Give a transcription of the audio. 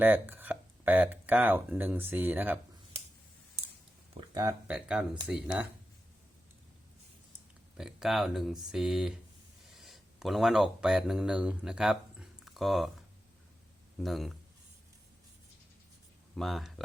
แรก 8914 นะครับ ผลการ์ด8914 นะ 8914 ผลรางวัลออก 811 นะครับ ก็ 1 มา